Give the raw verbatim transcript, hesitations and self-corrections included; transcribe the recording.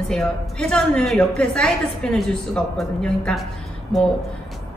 않으세요. 회전을 옆에 사이드 스핀을 줄 수가 없거든요. 그러니까 뭐.